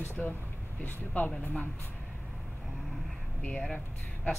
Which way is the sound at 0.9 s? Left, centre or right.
Left.